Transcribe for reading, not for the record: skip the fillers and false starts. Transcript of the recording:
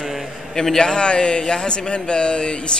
Jamen, jeg har simpelthen været i.